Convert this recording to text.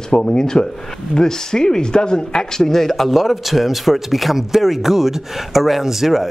Forming into it. The series doesn't actually need a lot of terms for it to become very good around zero.